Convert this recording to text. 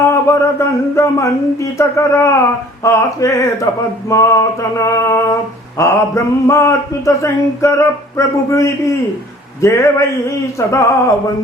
వరదండ మండితకర ఆ శ్వేత పద్మాసన ఆ బ్రహ్మాచ్యుత శంకర ప్రభుభి దేవై సదా.